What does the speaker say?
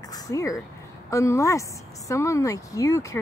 Clear. Unless someone like you cares.